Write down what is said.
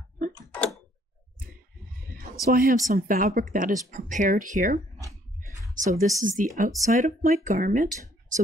So I have some fabric that is prepared here. So this is the outside of my garment. So